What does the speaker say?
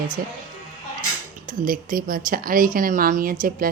তো দেখতেই পাচ্ছ। আর এইখানে মামি আছে।